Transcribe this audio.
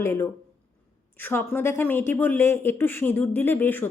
এলো। স্বপ্ন দেখা মেয়েটি বললে, একটু সিঁদুর দিলে বেশ হতো।